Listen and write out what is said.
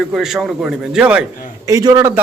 করে সংগ্রহ করে নেবেন। জি ভাই, এই জোড়াটার।